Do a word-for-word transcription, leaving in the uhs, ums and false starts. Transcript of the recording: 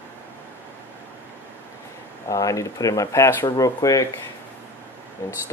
Uh, I need to put in my password real quick. Install.